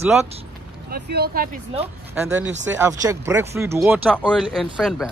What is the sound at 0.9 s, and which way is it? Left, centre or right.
Speech, right.